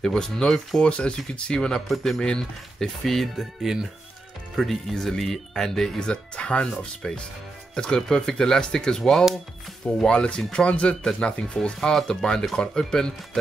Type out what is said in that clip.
There was no force, as you can see when I put them in. They feed in pretty easily, and there is a ton of space. It's got a perfect elastic as well for while it's in transit, that nothing falls out, the binder can't open.